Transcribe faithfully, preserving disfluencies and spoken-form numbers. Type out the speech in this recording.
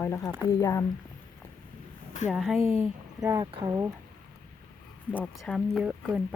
แล้วค่ะ พยายาม อย่าให้รากเขา บอบช้ำเยอะเกินไป